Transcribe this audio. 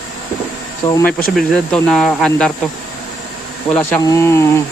So may posibilidad to na andar to. Wala siyang